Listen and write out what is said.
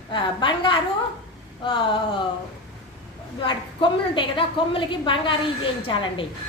బంగారు వాటి కొమ్ములు ఉంటాయి కదా, కొమ్ములకి బంగారు చేయించాలండి.